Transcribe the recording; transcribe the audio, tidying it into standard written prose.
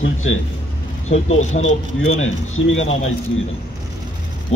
둘째, 철도산업위원회 심의가 남아 있습니다.